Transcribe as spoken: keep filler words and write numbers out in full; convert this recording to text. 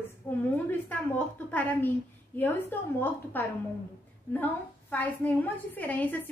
O mundo está morto para mim e eu estou morto para o mundo. Não faz nenhuma diferença se